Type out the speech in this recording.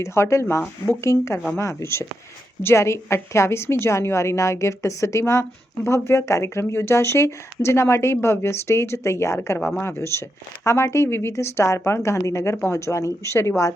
હોટેલમાં બુકિંગ કરવામાં આવ્યું છે. જ્યારે 28મી જાન્યુઆરીના ગિફ્ટ સિટીમાં ભવ્ય કાર્યક્રમ યોજાશે, જેના માટે ભવ્ય સ્ટેજ તૈયાર કરવામાં આવ્યો છે. આ માટે વિવિધ સ્ટાર પણ ગાંધીનગર પહોંચવાની શરૂઆત.